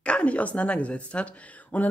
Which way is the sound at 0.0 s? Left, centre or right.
Left.